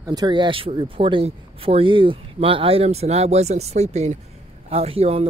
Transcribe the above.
I'm Terry Ashford reporting for you, My Items, and I wasn't sleeping out here on the